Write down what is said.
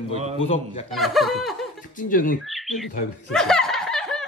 뭐 이렇게 보석 약간 이렇게 특징적인 달고 있었어요.